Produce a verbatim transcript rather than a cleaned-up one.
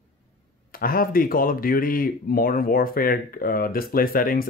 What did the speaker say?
I have the Call of Duty Modern Warfare uh, display settings.